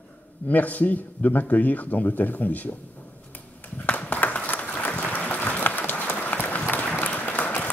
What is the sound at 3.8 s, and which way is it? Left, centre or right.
Applause, left.